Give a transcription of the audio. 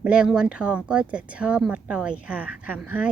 แมลงวันทองก็จะชอบมาต่อยค่ะทำให้